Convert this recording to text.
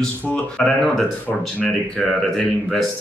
Useful, but I know that for generic retail investor,